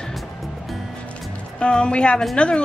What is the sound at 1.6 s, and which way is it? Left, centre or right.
A woman's voice, left.